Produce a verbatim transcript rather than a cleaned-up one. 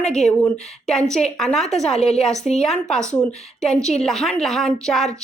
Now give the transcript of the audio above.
घेऊन त्यांचे अनाथ झालेल्या स्त्रियांपासून त्यांची लहान लहान चार.